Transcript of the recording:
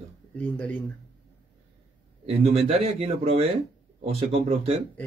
Lindo, lindo. ¿Indumentaria quién lo provee? ¿O se compra usted?